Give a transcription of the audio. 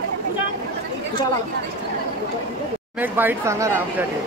एक बाईट सांगा ना आमच्यासाठी.